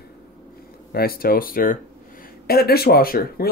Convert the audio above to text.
Nice toaster. And a dishwasher.